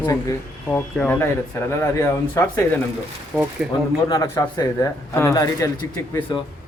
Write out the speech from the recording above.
ಎಲ್ಲ ಇರುತ್ತೆ ಸರ್. ಅಲ್ಲೆಲ್ಲ ಒಂದು ಶಾಪ್ಸೇ ಇದೆ ನಮ್ಮದು. ಒಂದು ಮೂರ್ನಾಲ್ಕು ಶಾಪ್ಸೇ ಇದೆ. ಅಲ್ಲೆಲ್ಲ ರಿಟೇಲ್ ಚಿಕ್ಕ ಚಿಕ್ಕ ಪೀಸು.